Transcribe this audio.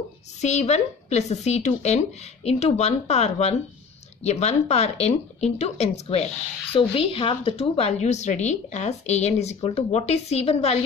C1 plus C2n into 1 power 1, 1 power n into n square. So we have the two values ready as an is equal to, what is C1 value?